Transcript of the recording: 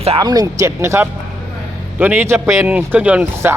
317 นะครับ ตัวนี้จะเป็นเครื่องยนต์